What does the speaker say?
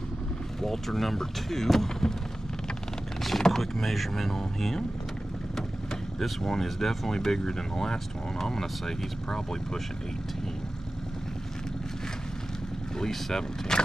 Walter number 2. Gonna get a quick measurement on him. This one is definitely bigger than the last one. I'm gonna say he's probably pushing 18. At least 17.